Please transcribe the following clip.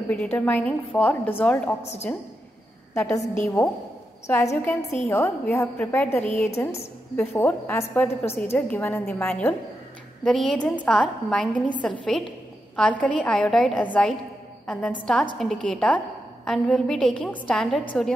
Be determining for dissolved oxygen, that is DO. So as you can see here, we have prepared the reagents before as per the procedure given in the manual. The reagents are manganese sulfate, alkali iodide azide, and then starch indicator, and we will be taking standard sodium